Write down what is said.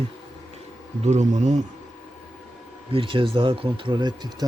Durumunu bir kez daha kontrol ettikten